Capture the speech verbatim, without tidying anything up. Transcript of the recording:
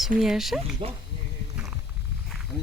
Śmieszek?